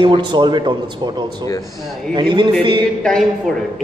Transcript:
He would solve it on the spot also. Yes. And even if he dedicate time for it.